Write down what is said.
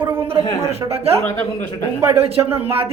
বন্ধুরা 1500 টাকা। জোড়াটা 1500 টাকা। মুম্বাইটা হচ্ছে আপনার মাদি।